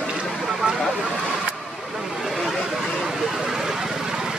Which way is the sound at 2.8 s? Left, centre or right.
Centre.